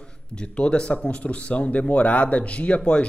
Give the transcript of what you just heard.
de toda essa construção demorada dia após